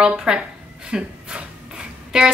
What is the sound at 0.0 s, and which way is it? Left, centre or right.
A woman's voice, centre.